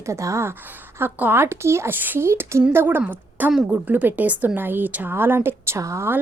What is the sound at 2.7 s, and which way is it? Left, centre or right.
A woman's voice, right.